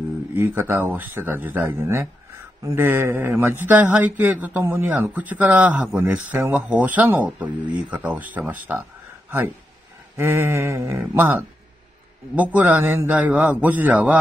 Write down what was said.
言い方をしてた時代でね。で、まあ、時代背景とともに、口から吐く熱線は放射能という言い方をしてました。はい。まあ、僕ら年代はゴジラは